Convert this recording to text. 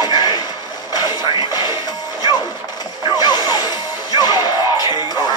KO.